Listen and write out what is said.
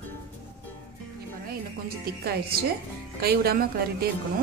இங்கே பாருங்கள், இன்னும் கொஞ்சம் திக்காயிடுச்சு. கை விடாமல் கிளறிட்டே இருக்கணும்.